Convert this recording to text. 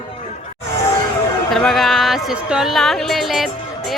तर बघा, असे स्टॉल लागलेले आहेत.